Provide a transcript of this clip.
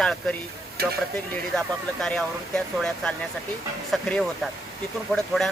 टाळकरी किंवा प्रत्येक लेडीज आपापलं कार्य आवरून त्या सोहळ्यात चालण्यासाठी सक्रिय होतात. तिथून पुढे थोड्या.